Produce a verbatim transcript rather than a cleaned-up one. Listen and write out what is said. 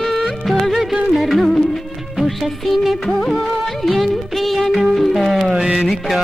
തൊഴുതുണർന്നു ഉഷസ്സിനെ പോൽ എൻ പ്രിയനും. ആ, എനിക്കാ.